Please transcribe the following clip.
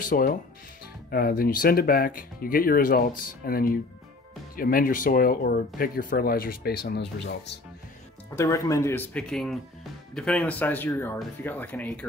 Soil, then you send it back, you get your results, and then you amend your soil or pick your fertilizers based on those results. What they recommend is picking, depending on the size of your yard, if you got like an acre.